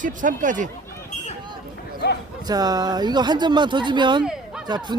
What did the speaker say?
13까지. 자, 이거 한 점만 더 주면 자,